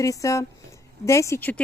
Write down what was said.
410.